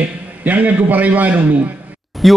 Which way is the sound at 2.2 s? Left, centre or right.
Centre.